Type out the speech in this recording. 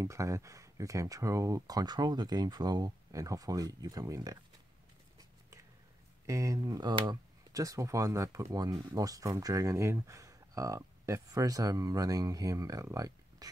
Plan, you can control the game flow, and hopefully you can win there. And just for fun, I put one Nordstrom Dragon in. At first, I'm running him at like